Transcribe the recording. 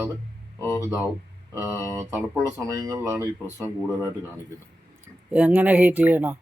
ഇതാവും. തണുപ്പുള്ള സമയങ്ങളിലാണ് ഈ പ്രശ്നം കൂടുതലായിട്ട് കാണിക്കുന്നത്. എങ്ങനെ ഹീറ്റ് ചെയ്യണം?